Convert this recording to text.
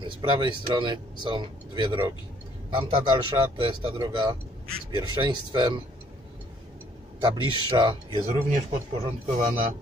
Z prawej strony są dwie drogi. Tamta dalsza to jest ta droga z pierwszeństwem. Ta bliższa jest również podporządkowana.